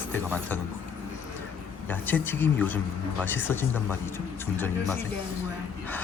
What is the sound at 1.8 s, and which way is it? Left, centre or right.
Speech, centre.